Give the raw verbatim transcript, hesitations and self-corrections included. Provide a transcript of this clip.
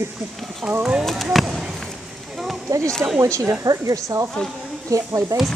Okay. I just don't want you to hurt yourself and can't play baseball.